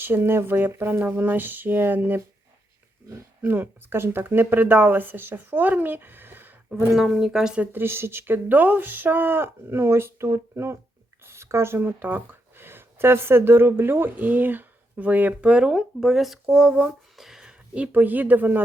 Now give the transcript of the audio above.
Ще не випрана, вона ще не, ну, скажімо так, не придалася ще формі. Вона, мені кажеться, трішечки довша. Ну, ось тут, ну, скажімо так. Це все дороблю і виперу обов'язково. І поїде вона.